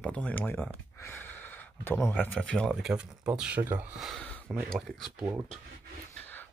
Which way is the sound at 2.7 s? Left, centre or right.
Centre.